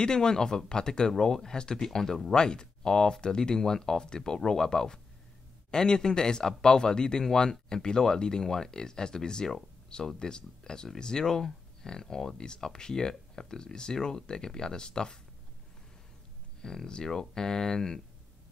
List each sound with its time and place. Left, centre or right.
0.0 s a man's voice: centre
16.6 s a man's voice: centre